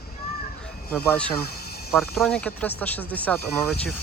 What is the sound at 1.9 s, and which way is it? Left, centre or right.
Speech, centre.